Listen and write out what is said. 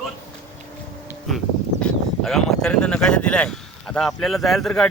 अगा म्हाताऱ्यानं नकाशा दिलाय, आता आपल्याला जायला तर गाडी.